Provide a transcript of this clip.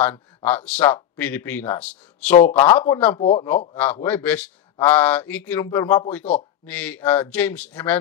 Sa Pilipinas. So kahapon lang po, no, Huwebes, ikinumpirma po ito ni James Jimenez.